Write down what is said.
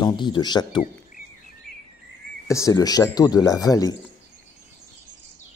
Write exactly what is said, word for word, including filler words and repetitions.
Splendide château. C'est le château de la Vallée.